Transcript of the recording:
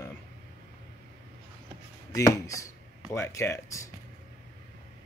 These black cats.